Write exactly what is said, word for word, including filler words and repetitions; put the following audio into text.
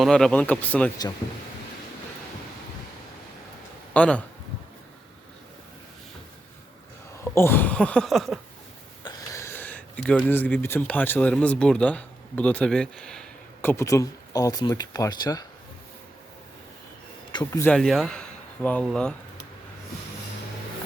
Sonra arabanın kapısını açacağım. Ana. Oh. Gördüğünüz gibi bütün parçalarımız burada. Bu da tabi kaputun altındaki parça. Çok güzel ya. Vallahi.